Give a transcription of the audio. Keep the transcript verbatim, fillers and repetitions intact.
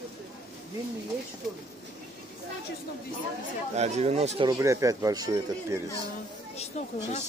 Длинный есть, что ли? Чеснок двести пятьдесят. А девяносто рублей опять большой этот перец. Чеснок у нас.